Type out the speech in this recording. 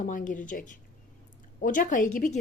Zaman girecek? Ocak ayı gibi.